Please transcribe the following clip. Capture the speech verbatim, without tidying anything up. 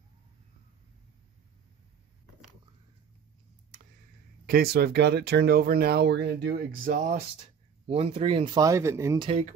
Okay, so I've got it turned over now. We're gonna do exhaust one, three, and five and intake.